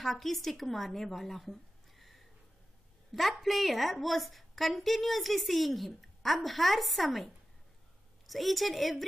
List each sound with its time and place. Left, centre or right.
0.0 s a woman's voice: centre